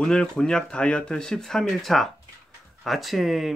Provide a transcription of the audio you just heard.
오늘 곤약 다이어트 13일차 아침.